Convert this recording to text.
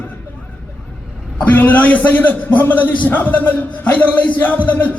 അഭിനന്ദനായ Sayyid Muhammad Ali Shihab Thangal, Hyder Ali Shihab Thangal.